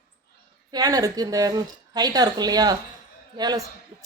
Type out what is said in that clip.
Fan இருக்குது, இந்த ஹைட்டாக இருக்கும் இல்லையா மேலே.